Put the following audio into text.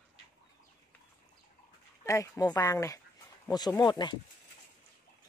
Đây, màu vàng này, một số 1 này.